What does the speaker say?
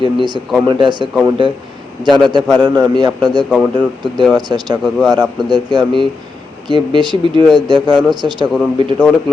নিচে কমেন্ট আছে, কমেন্টে জানাতে পারেন, আমি আপনাদের কমেন্টের উত্তর দেওয়ার চেষ্টা করব। আর আপনাদেরকে আমি কি বেশি ভিডিও দেখানোর চেষ্টা করুন, ভিডিওটা অনেক।